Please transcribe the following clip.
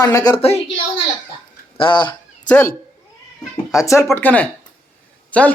भांडणं करतय. खिडकी लावून आलात का? हा, चल, हा चल पटकन आहे. चल.